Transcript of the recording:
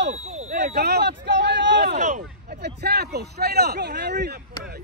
There you go. What's going on? Let's go. That's a tackle, straight up. Let's go, Harry.